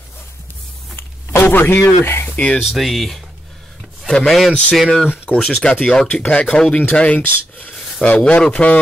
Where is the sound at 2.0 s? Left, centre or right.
Left.